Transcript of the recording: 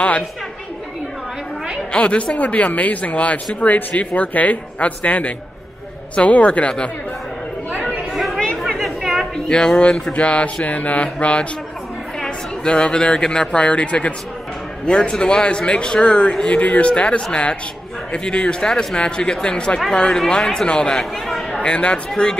Odd. Oh, this thing would be amazing live. Super HD 4K, outstanding. So we'll work it out though. We're waiting for the Fabbies. Yeah, we're waiting for Josh and Raj. They're over there getting their priority tickets. Word to the wise, make sure you do your status match. If you do your status match, you get things like priority lines and all that. And that's pre.